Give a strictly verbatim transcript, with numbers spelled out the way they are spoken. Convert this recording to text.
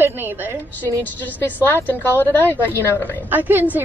Couldn't either. She needs to just be slapped and call it a day. But you know what I mean. I couldn't see.